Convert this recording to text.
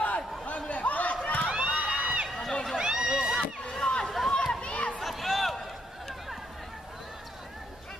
Vai, moleque. Bora! Bora, pensa!